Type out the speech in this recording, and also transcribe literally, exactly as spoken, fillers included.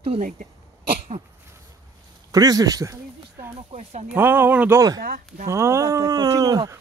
Tu negde. Klizište? Klizište ono koje sanirano. A, ono dole. Da, da, odatle je počinjalo.